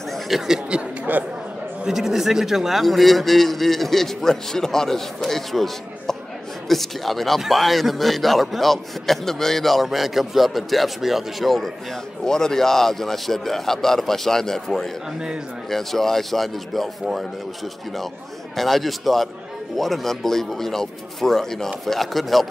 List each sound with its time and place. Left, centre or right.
0.1 s chatter: centre
1.1 s speech: right
1.9 s a man's voice: centre
18.6 s a man's voice: centre